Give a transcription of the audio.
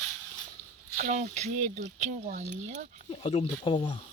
그럼 기회 놓친 거 아니야? 아, 좀 더 파봐봐.